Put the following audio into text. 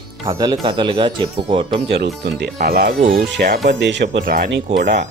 కథలు కథలుగా చెప్పుకోవటం జరుగుతుంది. అలాగూ శాప దేశపు రాణి కూడా.